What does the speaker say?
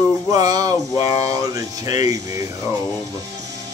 I wanna take me home.